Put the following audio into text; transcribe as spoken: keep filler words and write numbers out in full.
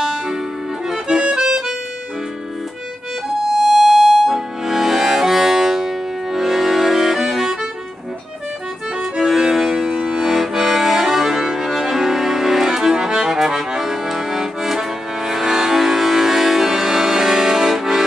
(no speech)